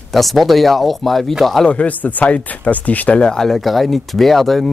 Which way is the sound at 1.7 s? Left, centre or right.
Left.